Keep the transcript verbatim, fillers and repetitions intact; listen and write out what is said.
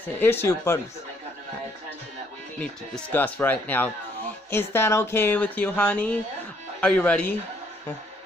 An issue, but need to discuss right now. Is that okay with you, honey? Are you ready?